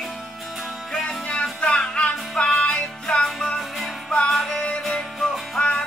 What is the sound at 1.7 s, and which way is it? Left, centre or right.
Music, left.